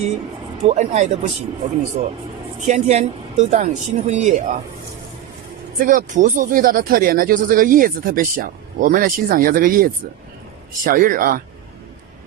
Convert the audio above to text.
不恩爱都不行，我跟你说，天天都当新婚夜啊。这个朴树最大的特点呢，就是这个叶子特别小。我们来欣赏一下这个叶子，小叶儿啊。